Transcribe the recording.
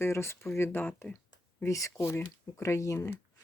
Розповідати військові України.